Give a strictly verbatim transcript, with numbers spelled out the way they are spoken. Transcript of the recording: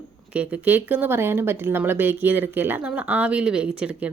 Cake. Cake എന്ന് പറയാനും പറ്റില്ല, നമ്മൾ ബേക്ക് ചെയ്തെടുക്കുകയല്ല, നമ്മൾ ആവിയിൽ വേവിച്ചെടുക്കുകയാണ്.